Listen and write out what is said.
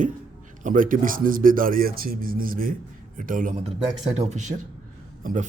আমরা একটি বিজনেস বে দাঁড়িয়ে আছি, বিজনেস বে। এটা হলো আমাদের ব্যাক সাইড অফিসের। আমরা।